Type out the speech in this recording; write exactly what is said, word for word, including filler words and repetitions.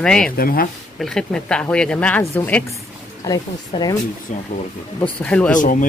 تمام. ختمها. بالختم بتاعه اهو يا جماعة، الزوم إكس. عليكم السلام. بصوا حلو قوي.